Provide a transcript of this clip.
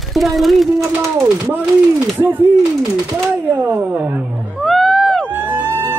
Und ein riesigen Applaus, Marie-Sophie Bayer.